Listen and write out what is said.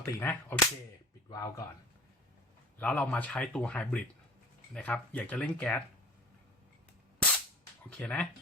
ตินะ โอเค ปิดวาล์วก่อน แล้วเรามาใช้ตัวไฮบริด นะครับ อยากจะเล่นแก๊ส โอเคนะ